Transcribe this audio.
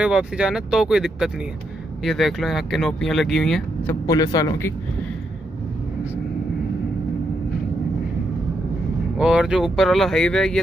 वापसी जाना तो कोई दिक्कत नहीं है। ये देख लो यहाँ कैनोपियाँ लगी हुई हैं सब पुलिस वालों की। और जो ऊपर वाला हाईवे है ये।